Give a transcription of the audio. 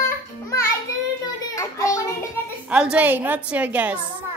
Mama, I didn't know that. Aldrin, what's your guess?